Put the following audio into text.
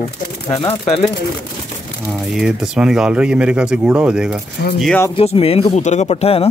है ना पहले। हाँ, ये 10वां निकाल रहा है, ये मेरे ख्याल से गूढ़ा हो जाएगा। ये आपके उस मेन कबूतर का पट्टा है ना?